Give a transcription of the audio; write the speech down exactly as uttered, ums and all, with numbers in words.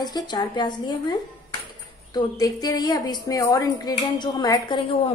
इसके चार प्याज लिए हुए हैं। तो देखते रहिए, अभी इसमें और इंग्रेडिएंट जो हम ऐड करेंगे वो।